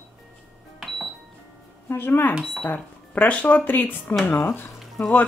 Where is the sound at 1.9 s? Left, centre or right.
Left.